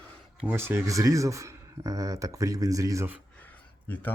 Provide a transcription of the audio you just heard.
Ось я їх зрізав, так в рівень зрізав. І там.